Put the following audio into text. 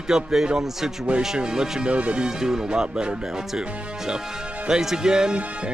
Update on the situation and let you know that he's doing a lot better now too. So thanks again.